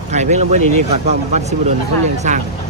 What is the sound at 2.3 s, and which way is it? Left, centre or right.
Speech, right.